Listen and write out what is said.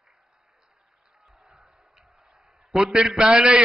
कुछ दिन पहले।